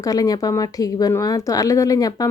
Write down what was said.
ᱚᱱᱠᱟ ᱞᱮ ᱧᱟᱯᱟᱢᱟ ᱴᱷᱤᱠ ᱵᱟᱹᱱᱩᱜᱼᱟ᱾ ᱛᱚ ᱟᱞᱮ ᱫᱚᱞᱮ ᱧᱟᱯᱟᱢ᱾